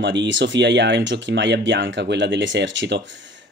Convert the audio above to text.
Di Sofia Yaremchuk in maglia bianca, quella dell'esercito.